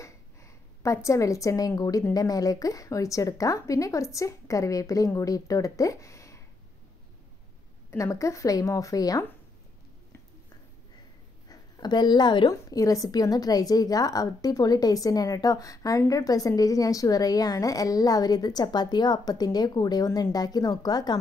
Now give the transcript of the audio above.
പച്ച വെളിച്ചെണ്ണയും കൂടി ഇതിന്റെ മേലേക്ക് ഒഴിച്ചെടുക്കാം. പിന്നെ കുറച്ച് കറിവേപ്പിലയും കൂടി ഇട്ട് കൊടുത്ത് നമുക്ക് ഫ്ലെയിം ഓഫ് ചെയ്യാം. അപ്പോൾ എല്ലാവരും ഈ റെസിപ്പി ഒന്ന് ട്രൈ ചെയ്യുക. അടിപൊളി ടേസ്റ്റ് തന്നെയാണ് കേട്ടോ. 100% ഞാൻ ഷുവർ ചെയ്യാണ്. എല്ലാവരും ഇത് ചപ്പാത്തിയോ അപ്പത്തിന്റെയോ കൂടെയോ ഒന്ന് ഉണ്ടാക്കി നോക്കുക.